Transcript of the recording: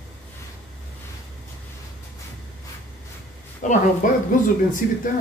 طبعا إحنا بنبيض جزء وبنسيب التاني.